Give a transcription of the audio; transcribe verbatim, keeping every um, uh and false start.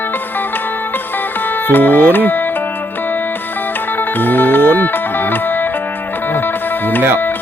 ศูนย์ ศูนย์ ศูนย์แล้ว